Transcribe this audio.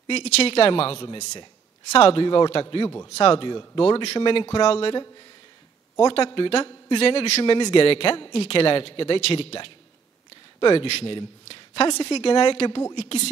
Bir içerikler manzumesi. Sağduyu ve ortak duyu bu. Sağduyu doğru düşünmenin kuralları, ortak duyu da üzerine düşünmemiz gereken ilkeler ya da içerikler. Böyle düşünelim. Felsefi genellikle bu ikisi.